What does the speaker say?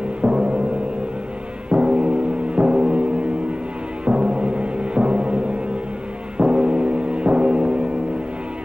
(no speech)